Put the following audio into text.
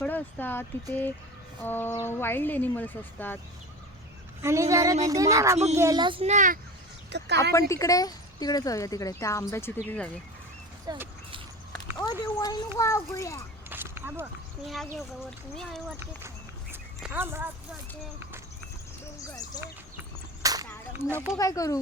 असतात तिथे, wild animals असतात. आणि जरा तिथे ना बाबू गेलास ना तर काय? आपण तिकडे तिकडे जाऊया, तिकडे त्या आंब्याच्या तिथे जाऊया. चल. ओ देवा, नको अगुया. हा बघ, मी हा घेऊ का वरती? मी आहे वरती. हा बघ, डोंगर. नको, काय करू.